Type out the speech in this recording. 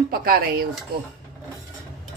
पका रहे हैं उसको।